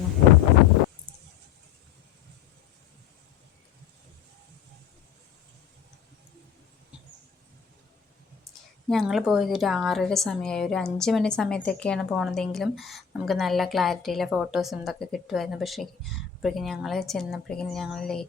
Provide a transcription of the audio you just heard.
ഞങ്ങൾ പോയത് ഒരു 6:30 സമയമായി. ഒരു 5 മണി സമയത്തൊക്കെയാണ് പോണതെങ്കിലും നമുക്ക് നല്ല ക്ലാരിറ്റിയിലെ ഫോട്ടോസും ഇതൊക്കെ കിട്ടുമായിരുന്നു. പക്ഷേ അപ്പോഴേക്കും ഞങ്ങൾ ചെന്നപ്പോഴേക്കും ഞങ്ങൾ ലേറ്റ്.